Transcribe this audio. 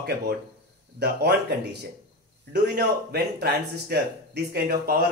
About the on condition. Do you know when transistor, this kind of power